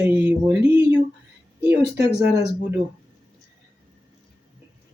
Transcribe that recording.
Її в олію. І ось так зараз буду.